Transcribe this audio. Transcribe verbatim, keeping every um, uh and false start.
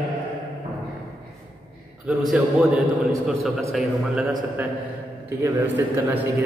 अगर उसे अवबोध है तो वो निष्कर्षों का सही अनुमान लगा सकता है, ठीक है। व्यवस्थित करना सीखे।